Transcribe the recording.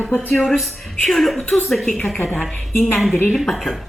Kapatıyoruz. Şöyle 30 dakika kadar dinlendirelim bakalım.